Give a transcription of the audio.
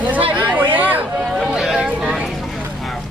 ใช่พี่อุ๋ยอะ